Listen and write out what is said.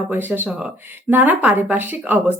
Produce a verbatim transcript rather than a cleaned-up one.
পয়সা সহ নানা পারিপার্শ্বিক অবস্থা।